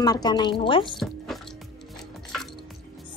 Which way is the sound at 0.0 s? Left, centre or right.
Centre.